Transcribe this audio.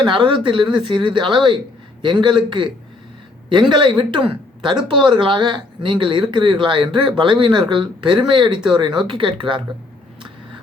நரகத்திலிருந்து சிறிது அளவை எங்களை விட்டும் தடுப்பவர்களாக நீங்கள் இருக்கிறீர்களா என்று பலவீனர்கள் பெருமை அடித்தோரை நோக்கி கேட்கிறார்கள்.